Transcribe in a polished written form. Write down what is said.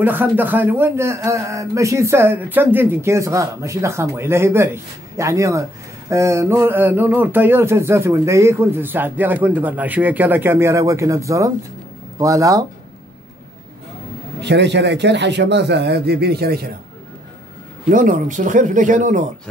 Axxam d axxam-nwen, mačči d tamdint n kra sɣara, mačči d axxam, wa, ilahi ibarek. Yeɛni, Nunur Tailleur zdat-wen, dayi kent-sɛeddiɣ, kent-berneɣ cwiya kan la caméra wakken ad teẓremt. Voilà. Kra kra kan, ḥaca ma ad ibin kra kra. Nunur, mselxir fell-ak a Nunur.